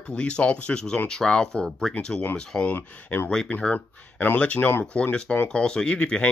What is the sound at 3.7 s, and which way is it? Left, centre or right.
Speech, left.